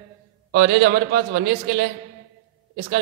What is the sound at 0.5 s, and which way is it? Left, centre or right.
A man's voice, right.